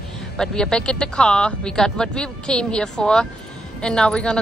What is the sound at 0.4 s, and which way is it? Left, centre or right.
A woman's voice, centre.